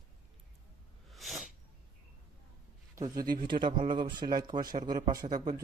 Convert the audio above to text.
তো যদি ভিডিওটা ভালো লাগে অবশ্যই like, comment, share করে পাশে থাকবেন।